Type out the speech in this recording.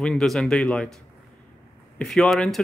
Windows and Daylight. If you are interested